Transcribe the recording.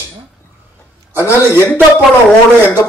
அதனால எந்த படம் ஓடும் எந்த